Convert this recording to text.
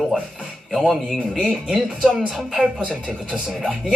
원, 영업이익률이 1.38%에 그쳤습니다. 이게